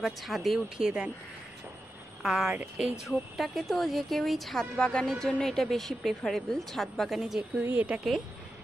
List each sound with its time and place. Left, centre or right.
0.0 s a woman's voice: centre
0.7 s speech: centre
2.2 s a woman's voice: centre
4.7 s a woman's voice: centre
7.6 s speech: right